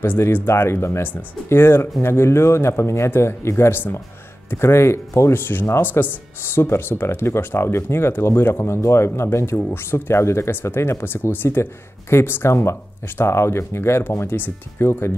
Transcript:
Pasidarys dar įdomesnis. Ir negaliu nepaminėti įgarsinimo. Tikrai Paulius Čižinauskas super, super atliko šitą audio knygą, tai labai rekomenduoju, na, bent jau užsukti į Audioteka svetainę, pasiklausyti, kaip skamba šita audio knyga ir pamatysit, tikiu, kad